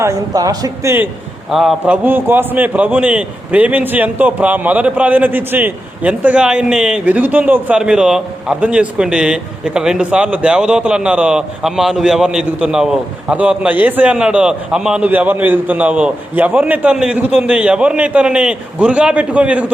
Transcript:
ఇంత ఆసక్తి ప్రభువు కోసమే, ప్రభుని ప్రేమించి ఎంతో మొదటి ప్రాధాన్యత ఇచ్చి ఎంతగా ఆయన్ని వెతుకుతుందో ఒకసారి మీరు అర్థం చేసుకోండి. ఇక్కడ 2 సార్లు దేవదూతలు అన్నారు, అమ్మా నువ్వు ఎవరిని ఎదుగుతున్నావు? అర్థమవుతుందా? యేసయ్య అన్నాడు, అమ్మా నువ్వు ఎవరిని వెతుకుతున్నావు? ఎవరిని తనని వెతుకుతుంది? ఎవరిని తనని గురుగా పెట్టుకొని వెతుకుతుంది?